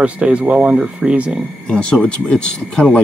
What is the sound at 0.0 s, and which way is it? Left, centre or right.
Speech, right.